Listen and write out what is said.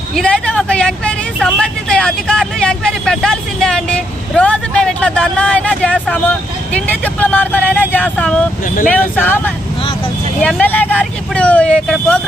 ఇదైతే ఒక ఎంక్వైరీ, సంబంధిత అధికారులు ఎంక్వైరీ పెట్టాల్సిందే అండి. రోజు మేము ఇట్లా ధర్నా అయినా చేస్తాము, తిండి తిప్పుల మార్గం చేస్తాము. మేము ఎమ్మెల్యే గారికి ఇప్పుడు ఇక్కడ ప్రోగ్రామ్.